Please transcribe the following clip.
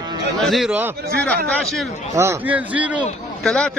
0 0 11 20 3.